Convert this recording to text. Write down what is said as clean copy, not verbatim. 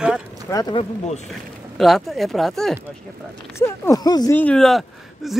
Prata vai pro bolso. Prata? É prata? Eu acho que é prata. Os índios já.